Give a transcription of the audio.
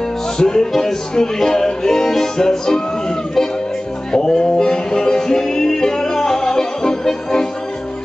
Ce n'est presque rien, mais ça suffit. On imagine alors.